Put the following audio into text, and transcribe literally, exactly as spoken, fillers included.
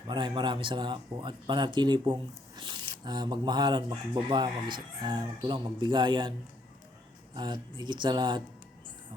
Maraming maraming salamat po at panatili pong uh, magmahalan, magkumbaba, mag, uh, magtulong, magbigayan at higit sa lahat.